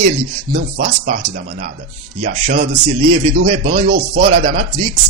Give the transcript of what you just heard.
Ele não faz parte da manada. E achando-se livre do rebanho ou fora da Matrix,